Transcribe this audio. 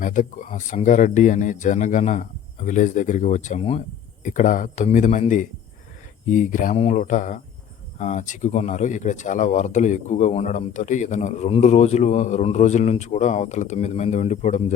మెదక్ సంగారెడ్డి అనే జనగణ విలేజ్ దగ్గరికి వచ్చాము. ఇక్కడ 9 మంది ఈ గ్రామంలోట చిక్కుకున్నారు. ఇక్కడ చాలా వరదలు ఎక్కువగా ఉండడంతో ఇతను 2 రోజుల నుంచి కూడా అవతల 9 మంది ఉండిపోవడం.